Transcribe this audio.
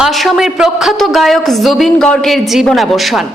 আসামের প্রখ্যাত গায়ক জুবিন গর্গের জীবনাবসান।